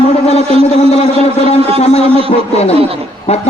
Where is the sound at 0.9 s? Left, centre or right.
Left.